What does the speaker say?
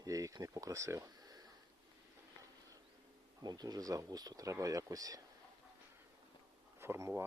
Я їх не покрасив. Бо дуже загусто, треба якось формувати.